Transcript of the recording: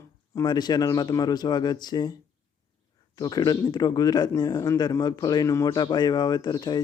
અમારી ચેનલમાં તમારું સ્વાગત છે. તો ખેડૂત મિત્રો, ગુજરાતની અંદર મગફળીનું મોટા પાયે વાવેતર થાય.